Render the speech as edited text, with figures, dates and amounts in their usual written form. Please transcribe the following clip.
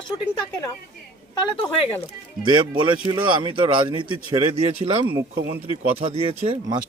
Shooting থাকে না, তাহলে তো হয়ে গেল। দেব বলেছিল আমি তো রাজনীতি ছেড়ে দিয়েছিলাম, মুখ্যমন্ত্রী কথা দিয়েছে।